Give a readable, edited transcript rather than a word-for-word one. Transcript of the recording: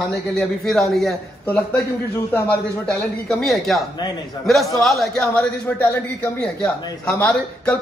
आने के लिए अभी फिर आनी है, तो लगता है कि उनकी जरूरत है? हमारे देश में टैलेंट की कमी है क्या? नहीं, नहीं सर। मेरा सवाल है, क्या हमारे देश में टैलेंट की कमी है क्या? नहीं सर। हमारे कल।